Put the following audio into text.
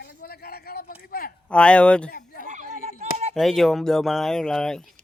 આયો રહી ગયો, આમ દવા આવ્યો.